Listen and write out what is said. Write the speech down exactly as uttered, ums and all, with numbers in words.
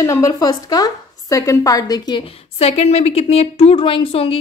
Number first का second part देखिए, second में भी कितनी है, टू ड्राइंग्स होंगी।